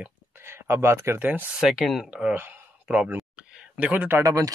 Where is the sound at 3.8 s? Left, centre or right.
Right.